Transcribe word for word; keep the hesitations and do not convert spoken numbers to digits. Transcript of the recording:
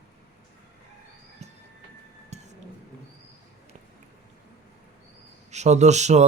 সদস্য।